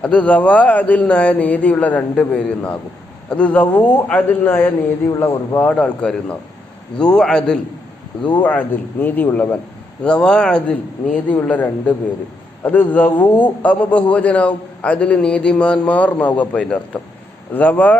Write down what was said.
അത് ദവാ അദിലിനായ നീതിയുള്ള രണ്ട് പേര് എന്നാകും. അത് ദവു അദിലിനായ നീതിയുള്ള ഒരുപാട് ആൾക്കാർ എന്നാകും. ദു അദിൽ, ദു അദിൽ നീതിയുള്ളവൻ, ദവാ അദിൽ നീതിയുള്ള രണ്ട് പേര്. അത് ദവു ആകുമ്പോൾ ബഹുവചനാവും, അതിൽ നീതിമാന്മാർ എന്നാവും. അപ്പം അതിന്റെ അർത്ഥം ദവാ.